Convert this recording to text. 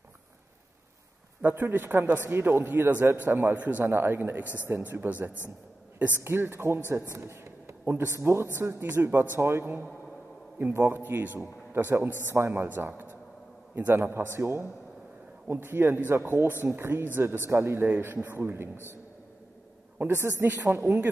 Natürlich kann das jeder und jeder selbst einmal für seine eigene Existenz übersetzen. Es gilt grundsätzlich und es wurzelt diese Überzeugung im Wort Jesu, das er uns zweimal sagt, in seiner Passion und hier in dieser großen Krise des galiläischen Frühlings. Und es ist nicht von ungefähr,